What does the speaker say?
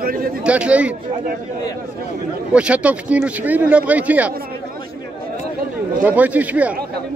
تاع العيد. واش عطوك 72 ولا بغيتيها؟ ما بغيتيش بها.